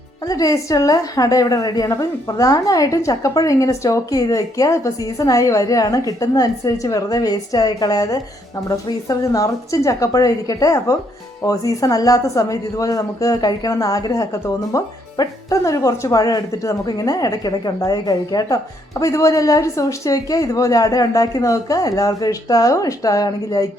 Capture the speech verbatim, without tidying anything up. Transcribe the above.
നല്ല ടേസ്റ്റുള്ള അട ഇവിടെ റെഡിയാണ്. അപ്പം പ്രധാനമായിട്ടും ചക്കപ്പഴം ഇങ്ങനെ സ്റ്റോക്ക് ചെയ്ത് വെക്കുക. ഇപ്പോൾ സീസണായി വരികയാണ്, കിട്ടുന്നതനുസരിച്ച് വെറുതെ വേസ്റ്റായി കളയാതെ നമ്മുടെ ഫ്രീസറിൽ നിറച്ചും ചക്കപ്പഴം ഇരിക്കട്ടെ. അപ്പം ഓ സീസൺ അല്ലാത്ത സമയത്ത് ഇതുപോലെ നമുക്ക് കഴിക്കണമെന്ന് ആഗ്രഹമൊക്കെ തോന്നുമ്പോൾ പെട്ടെന്നൊരു കുറച്ച് പഴം എടുത്തിട്ട് നമുക്കിങ്ങനെ ഇടയ്ക്കിടയ്ക്ക് ഉണ്ടാക്കി കഴിക്കാം കേട്ടോ. അപ്പോൾ ഇതുപോലെ എല്ലാവരും സൂക്ഷിച്ച് വെക്കുക, ഇതുപോലെ അട ഉണ്ടാക്കി നോക്കുക. എല്ലാവർക്കും ഇഷ്ടമാകും. ഇഷ്ടമാകുകയാണെങ്കിൽ ലൈക്ക്.